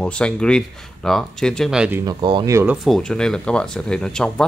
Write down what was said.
Màu xanh green. Đó, trên chiếc này thì nó có nhiều lớp phủ cho nên là các bạn sẽ thấy nó trong vắt.